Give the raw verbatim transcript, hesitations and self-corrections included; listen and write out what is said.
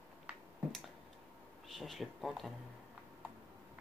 Je cherche le pantalon.